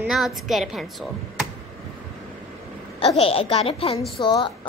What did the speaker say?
Now let's get a pencil. Okay, I got a pencil.